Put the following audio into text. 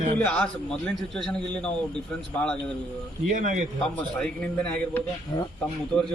ಇಲ್ಲಿ ಆ ಮೊದಲಿನ ಸಿಚುವೇಶನ್ ಇಲ್ಲಿ ನಾವು ಡಿಫ್ರೆನ್ಸ್ ಭಾಳ ಆಗ್ಯದ. ಏನಾಗೈತೆ? ತಮ್ಮ ಸ್ಟ್ರೈಕ್ನಿಂದನೇ ಆಗಿರ್ಬೋದು, ತಮ್ಮ ಮುತುವರ್ಜಿ.